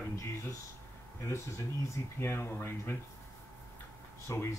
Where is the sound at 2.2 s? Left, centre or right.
Left.